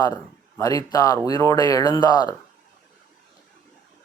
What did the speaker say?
மரித்தார், உயிரோடு எழுந்தார்.